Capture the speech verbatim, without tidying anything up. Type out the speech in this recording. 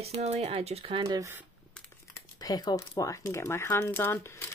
Personally, I just kind of pick up what I can get my hands on.